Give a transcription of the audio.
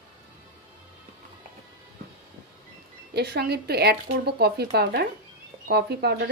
এর সঙ্গে একটু অ্যাড করব coffee powder. Coffee পাউডারের।